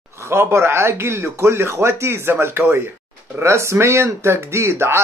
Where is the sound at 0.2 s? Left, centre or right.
Right.